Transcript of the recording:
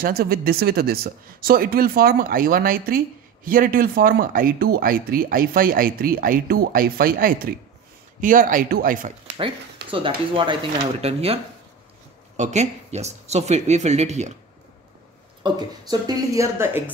With this, with this. So it will form I1 I3. Here it will form I2 I3, I5 I3, I2 I5 I3. Here I2 I5, right? So that is what I think I have written here. Okay, yes. So we filled it here. Okay, so till here the